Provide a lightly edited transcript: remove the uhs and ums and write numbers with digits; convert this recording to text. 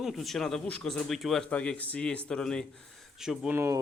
Ну, тут ще треба вушко зробити вверх, так як з цієї сторони, щоб воно.